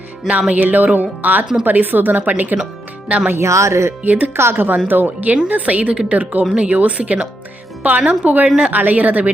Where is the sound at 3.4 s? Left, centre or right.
Right.